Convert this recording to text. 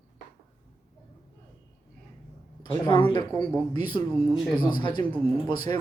발표하는데 꼭 뭐 미술 부문, 무슨 사진 부문, 뭐 세.